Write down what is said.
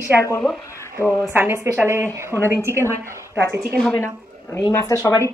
Share করব। তো Sunday স্পেশালে অন্যদিন চিকেন হয়, তো আজকে চিকেন হবে না। এই মাছটা সবারই।